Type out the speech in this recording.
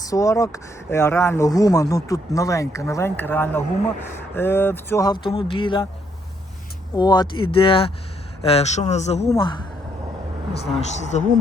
40. Реально гума, ну тут новенька, новенька, реальна гума в цього автомобіля. От іде. Що в нас за гума? Не знаю, що це за гума.